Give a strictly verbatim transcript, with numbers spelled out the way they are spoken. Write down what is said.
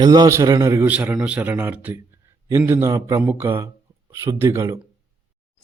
ಎಲ್ಲ ಶರಣರಿಗೂ ಶರಣು ಶರಣಾರ್ಥಿ. ಇಂದಿನ ಪ್ರಮುಖ ಸುದ್ದಿಗಳು.